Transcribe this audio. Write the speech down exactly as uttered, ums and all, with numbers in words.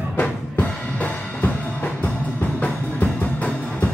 (no speech)